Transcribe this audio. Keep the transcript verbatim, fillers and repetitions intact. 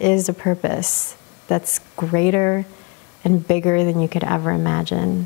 Is a purpose that's greater and bigger than you could ever imagine.